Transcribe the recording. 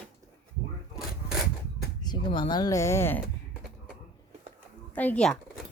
지금 안 할래. 딸기야.